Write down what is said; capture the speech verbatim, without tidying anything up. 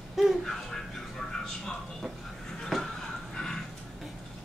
Now all we have to do is learn how to smuggle.